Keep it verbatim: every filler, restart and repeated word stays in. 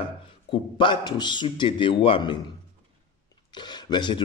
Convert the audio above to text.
cu patru sute de oameni. Versetul